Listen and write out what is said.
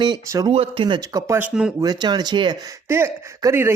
શરૂઆતથી જ કપાસનું વેચાણ છે તે કરી રહી.